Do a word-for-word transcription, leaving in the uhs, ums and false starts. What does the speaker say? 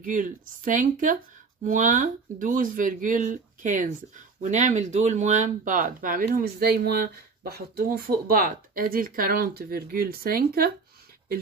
خمسة moins douze virgule quinze، ونعمل دول moins بعض. بعملهم إزاي moins؟ بحطهم فوق بعض. ادي ال أربعين virgule خمسة.